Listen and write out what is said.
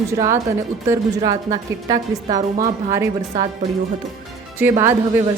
ગુજરાત અને ઉત્તર ગુજરાતના કેટલાક વિસ્તારોમાં ભારે વરસાદ પડ્યો હતો, જે બાદ હવે.